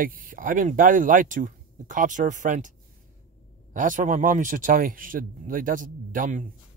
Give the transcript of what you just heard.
I've been badly lied to. The cops are a friend. That's what my mom used to tell me. She said, like, that's dumb.